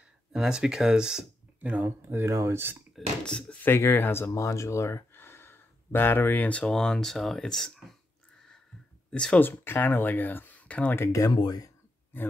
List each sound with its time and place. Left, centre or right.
0.3 s speech: centre
1.9 s speech: right
3.3 s speech: centre
3.6 s speech: left
6.6 s speech: centre
9.1 s speech: centre
9.4 s speech: left
11.0 s speech: left
11.3 s speech: left